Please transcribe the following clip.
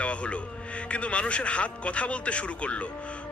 দেওয়া হলো। কিন্তু মানুষের হাত কথা বলতে শুরু করলো।